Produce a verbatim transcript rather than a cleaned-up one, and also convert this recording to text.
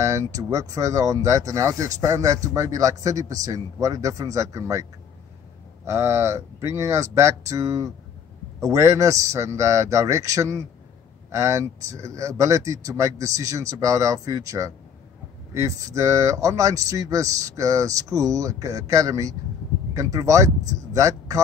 And to work further on that and how to expand that to maybe like thirty percent, what a difference that can make. Uh, bringing us back to awareness and uh, direction and ability to make decisions about our future. If the online Streetwiz uh, School Academy can provide that kind